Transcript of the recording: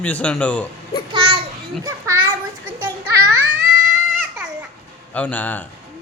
చేస్తాండవు? కాదు, ఇంకా పాలు పూసుకుంటే ఇంకా తెల్ల. అవునా?